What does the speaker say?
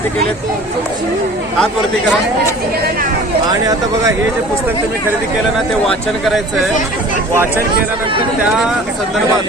केले, हात वरती करा. आणि आता बघा, हे जे पुस्तक तुम्ही खरेदी केलं ना, ते वाचन करायचं आहे. वाचन केल्यानंतर त्या संदर्भात.